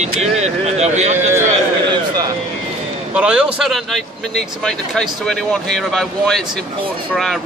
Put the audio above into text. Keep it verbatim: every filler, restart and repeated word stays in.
Union, and they'll be under threat if we lose that. But I also don't need to make the case to anyone here about why it's important for our